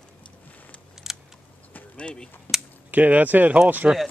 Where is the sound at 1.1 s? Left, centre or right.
Centre.